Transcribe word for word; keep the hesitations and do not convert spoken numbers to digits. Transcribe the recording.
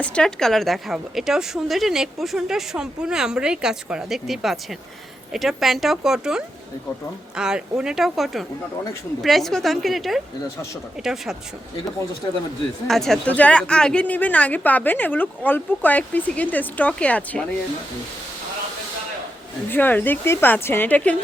Mustard colour দেখাবো, এটাও সুন্দর। এটা নেক পোর্শনটা সম্পূর্ণ এমব্রয়ডারি কাজ করা, দেখতেই পাচ্ছেন। এটা প্যান্টটাও কটন, এই কটন। আর ওনাটাও কটন। ওনাটা অনেক সুন্দর। প্রাইস কত আঙ্কেল এটার? এটা সাতশো টাকা। এটাও সাতশো। এটা পঞ্চাশ টাকা দামের ড্রেস। আচ্ছা, তো যারা আগে নেবেন আগে পাবেন, এগুলো অল্প কয়েক পিসই কিন্তু স্টকে আছে। মানে দেখতেই পাচ্ছেন এটা কিন্তু।